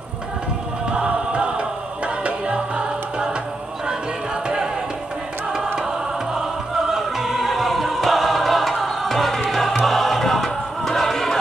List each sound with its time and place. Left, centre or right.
0.9 s music: right
6.9 s music: centre